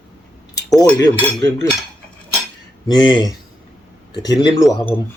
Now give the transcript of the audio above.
โอ้ยลืมลืมลืมลืม นี่ กระถินริมรั้วครับผม